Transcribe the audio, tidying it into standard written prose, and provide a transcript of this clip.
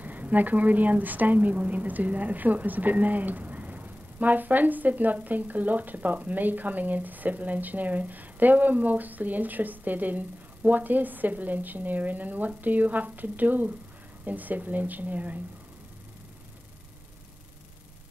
And they couldn't really understand me wanting to do that. They thought I was a bit mad. My friends did not think a lot about me coming into civil engineering. They were mostly interested in what is civil engineering and what do you have to do in civil engineering.